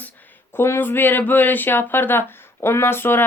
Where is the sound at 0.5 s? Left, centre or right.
Left.